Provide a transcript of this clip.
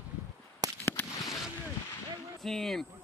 Team.